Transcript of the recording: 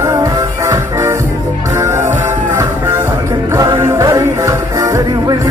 I can call you Betty, Betty when.